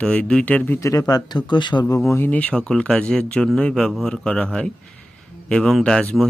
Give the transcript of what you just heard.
তো এই দুইটার ভিতরে পার্থক্য, সর্বমোহিনী সকল কাজের জন্যই ব্যবহার করা হয় এবং রাজমোহিনী।